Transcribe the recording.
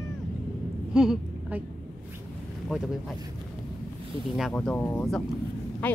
はい。置いとくよ。はい。きびなごどうぞ。はい。